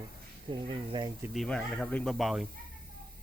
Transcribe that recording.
เครื่องเร่งแรงจะดีมากนะครับเร่งเบาๆเอง